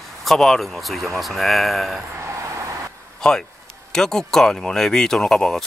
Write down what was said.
カバー類もついてますね。はい。逆側にもね、ビートのカバーがつ